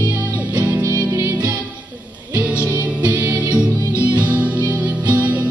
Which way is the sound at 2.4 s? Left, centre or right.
Right.